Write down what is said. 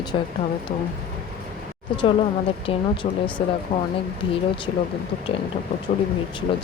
কিছু একটা হবে। তো তো চলো, আমাদের ট্রেনও চলে এসেছে। দেখো অনেক ভিড়ও ছিল, কিন্তু ট্রেনটা প্রচুরই ভিড় ছিল।